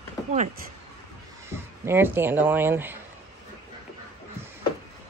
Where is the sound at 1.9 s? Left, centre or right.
Centre.